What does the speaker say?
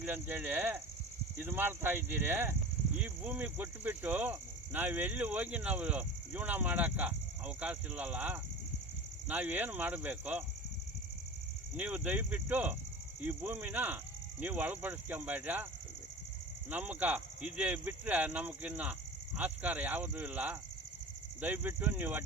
ಅಂತೇಳಿ ಇದು ಮಾಡ್ತಾ ಇದ್ದೀರಿ. ಈ ಭೂಮಿ ಕೊಟ್ಬಿಟ್ಟು ನಾವೆಲ್ಲಿ ಹೋಗಿ ನಾವು ಜೀವನ ಮಾಡೋಕೆ ಅವಕಾಶ ಇಲ್ಲಲ್ಲ, ನಾವೇನು ಮಾಡಬೇಕು? ನೀವು ದಯವಿಟ್ಟು ಈ ಭೂಮಿನ ನೀವು ಒಳಪಡಿಸ್ಕೊಂಬೇಡ. ನಮ್ಗೆ ಇದೇ ಬಿಟ್ಟರೆ ನಮಗಿನ್ನ ಆಸ್ಕಾರ ಯಾವುದೂ ಇಲ್ಲ. ದಯವಿಟ್ಟು ನೀವು.